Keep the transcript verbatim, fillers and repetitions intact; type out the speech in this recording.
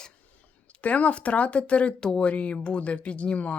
Тема втрати території буде підніматися.